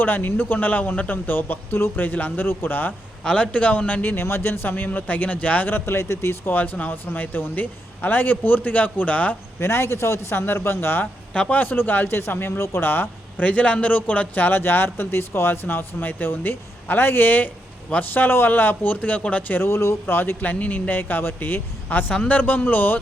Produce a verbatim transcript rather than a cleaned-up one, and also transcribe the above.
కూడా నిండుకుండలా ఉండటంతో భక్తులు, ప్రజలందరూ కూడా అలర్ట్గా ఉండండి. నిమజ్జన సమయంలో తగిన జాగ్రత్తలు అయితే తీసుకోవాల్సిన అవసరం అయితే ఉంది. అలాగే పూర్తిగా కూడా వినాయక చవితి సందర్భంగా టపాసులు కాల్చే సమయంలో కూడా ప్రజలందరూ కూడా చాలా జాగ్రత్తలు తీసుకోవాల్సిన అవసరం అయితే ఉంది. అలాగే వర్షాల వల్ల పూర్తిగా కూడా చెరువులు, ప్రాజెక్టులు అన్నీ నిండాయి కాబట్టి ఆ సందర్భంలో.